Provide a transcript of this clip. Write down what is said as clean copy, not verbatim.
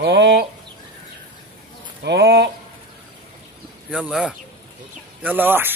اهو اهو. يلا ها، يلا يا وحش.